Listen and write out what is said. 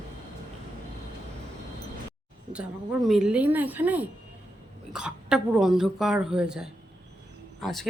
জামা কাপড় মেললেই না এখানে ঘরটা পুরো অন্ধকার হয়ে যায়। আজকে।